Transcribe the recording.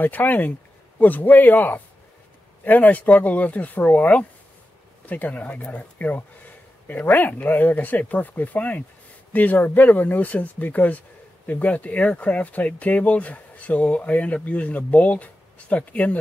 My timing was way off, and I struggled with this for a while, thinking I gotta, you know, it ran, like I say, perfectly fine. These are a bit of a nuisance because they've got the aircraft type cables, so I end up using a bolt stuck in the